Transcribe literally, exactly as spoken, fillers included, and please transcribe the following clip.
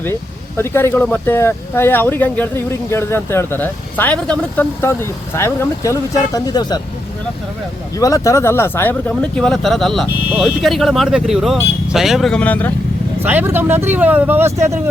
ಅಧಿಕಾರಿಗಳು ಮತ್ತೆ ಏ, ಅವ್ರಿಗೆ ಹಂಗೆ ಹೇಳಿದ್ರೆ, ಇವ್ರಿಗೆ ಹಿಂಗೆ ಹೇಳಿದ್ರೆ ಅಂತ ಹೇಳ್ತಾರೆ. ಸಾಹೇಬ್ರ ಗಮನಕ್ಕೆ ತಂದು ತಂದು ಸಾಹೇಬ್ರ ಗಮನಕ್ಕೆ ಕೆಲವು ವಿಚಾರ ತಂದಿದ್ದೇವೆ ಸರ್. ಇವೆಲ್ಲ ತರದಲ್ಲ, ಸಾಹೇಬ್ರ ಗಮನಕ್ಕೆ ಇವೆಲ್ಲ ತರದಲ್ಲ. ಅಧಿಕಾರಿಗಳು ಮಾಡ್ಬೇಕ್ರಿ ಇವರು. ಸಾಹೇಬ್ರ ಗಮನ ಅಂದ್ರೆ? ಸಾಹೇಬ್ರ ಗಮನ ಅಂದ್ರೆ ಇವ ವ್ಯವಸ್ಥೆ ಅಂದ್ರೆ.